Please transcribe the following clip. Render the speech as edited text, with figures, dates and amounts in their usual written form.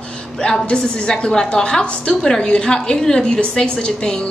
But this is exactly what I thought. How stupid are you and how ignorant of you to say such a thing?